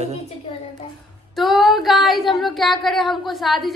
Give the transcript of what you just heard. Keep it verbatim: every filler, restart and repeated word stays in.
तो गाइस हम लोग क्या करें, हमको शादी।